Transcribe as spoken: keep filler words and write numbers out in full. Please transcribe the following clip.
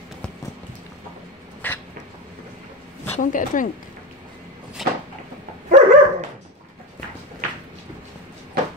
Go and get a drink.